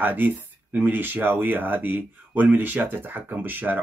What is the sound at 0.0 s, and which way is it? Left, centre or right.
Speech, right.